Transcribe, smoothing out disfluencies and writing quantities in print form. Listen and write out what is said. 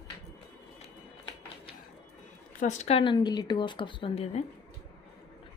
First card ನನಗಿಲ್ಲಿ two of cups ಬಂದಿದೆ.